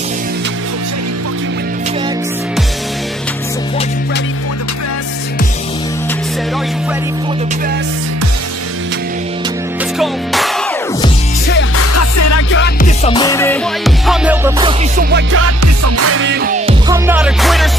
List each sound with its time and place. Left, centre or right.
9.9 s music: centre
11.7 s music: left
12.4 s music: left; by 14.5 s centre
15.0 s music: right
15.3 s music: right; by 17.6 s centre